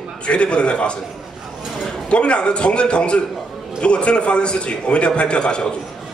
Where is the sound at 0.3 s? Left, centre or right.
Left.